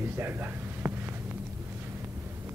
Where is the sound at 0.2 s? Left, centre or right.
Right.